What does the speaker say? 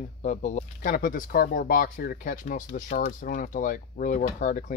But below, kind of put this cardboard box here to catch most of the shards so I don't have to like really work hard to clean.